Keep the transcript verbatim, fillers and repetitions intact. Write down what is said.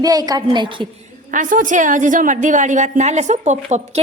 બે કાઢી નાખી. આ શું છે? હજી જો મારી દિવાળી વાત ના હાલે. શું પોપ પોપ કે.